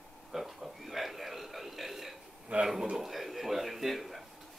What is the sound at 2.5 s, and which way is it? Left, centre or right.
Speech, right.